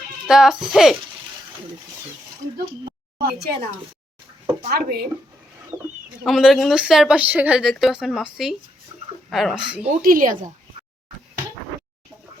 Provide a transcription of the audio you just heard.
তা আছে। কিন্তু না পারবে। আমাদের কিন্তু চারপাশে খালি দেখতে পাচ্ছেন মাছি আর মাছি। ওটি লিয়া যা।